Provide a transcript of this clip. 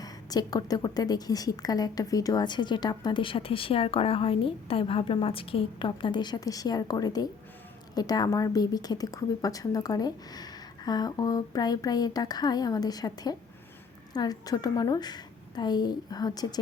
Check করতে করতে দেখি শীতকালে একটা ভিডিও আছে যেটা আপনাদের সাথে শেয়ার করা হয়নি, তাই ভাবলাম আজকে একটু আপনাদের সাথে শেয়ার করে দিই। এটা আমার বেবি খেতে খুবই পছন্দ করে, ও প্রায় প্রায় এটা খায় আমাদের সাথে। আর ছোট মানুষ তাই হচ্ছে।